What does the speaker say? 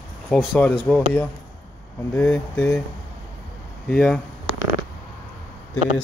Both sides as well here, on there, there, here, there.